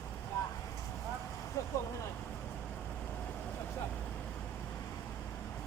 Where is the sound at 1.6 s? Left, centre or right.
Left.